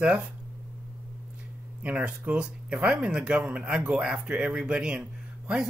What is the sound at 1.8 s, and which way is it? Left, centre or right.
Speech, right.